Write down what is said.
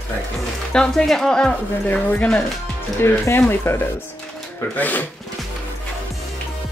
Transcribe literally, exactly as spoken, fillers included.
Back in. Don't take it all out, Xander. We're gonna do family photos. Put it back in.